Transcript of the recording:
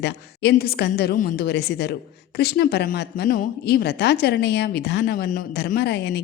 ಎಂದು ಸ್ಕಂದರು ಮುಂದುವರೆಸಿದರು. ಕೃಷ್ಣ ಪರಮಾತ್ಮನು ಈ ವ್ರತಾಚರಣೆಯ ವಿಧಾನವನ್ನು ಧರ್ಮರಾಯನಿಗೆ.